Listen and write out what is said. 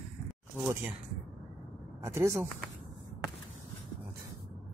Вот я отрезал. Вот.